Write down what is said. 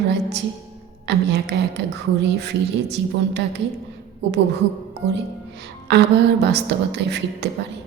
রাজ্যে আমি একা একা ঘুরে ফিরে জীবনটাকে উপভোগ করে আবার বাস্তবতায় ফিরতে পারি।